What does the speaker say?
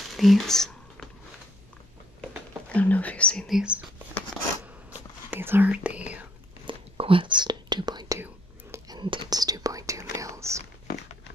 These, I don't know if you've seen these. These are the Quest 2.2, and it's 2.2 mils.